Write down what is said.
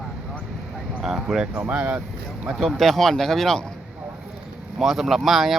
ผู้ใดเข้ามาก็มาชมแต่ฮ้อนนะครับพี่น้อง เหมาะสำหรับมายาม